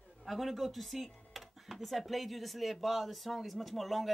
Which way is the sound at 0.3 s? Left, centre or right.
Centre.